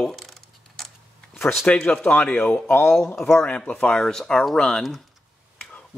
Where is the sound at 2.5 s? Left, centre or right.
Left.